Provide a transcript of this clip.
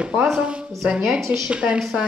Пазл, занятия считаем сами.